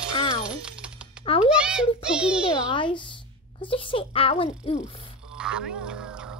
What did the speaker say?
Ow. Are we actually poking their eyes? Because they say ow and oof.